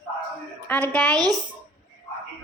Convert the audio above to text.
আর guys.